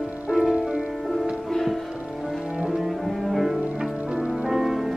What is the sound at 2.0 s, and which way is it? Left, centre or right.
Music, centre.